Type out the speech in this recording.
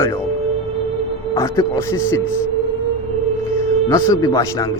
Öyle oldum. Artık o sizsiniz. Nasıl bir başlangıç?